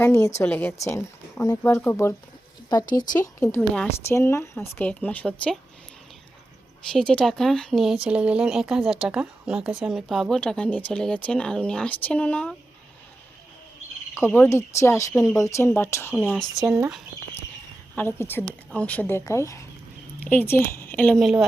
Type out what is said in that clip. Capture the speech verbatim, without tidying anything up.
নিয়ে চলে গেছেন। অনেকবার খবর পাঠিয়েছি, কিন্তু উনি আসছেন না। আজকে এক মাস হচ্ছে। সেই যে টাকা নিয়ে চলে গেলেন, এক হাজার টাকা ওনার কাছে আমি পাবো, টাকা নিয়ে চলে গেছেন আর উনি আসছেনও না। খবর দিচ্ছি আসবেন বলছেন, বাট উনি আসছেন না। আরও কিছু অংশ দেখাই। এই যে এলোমেলো।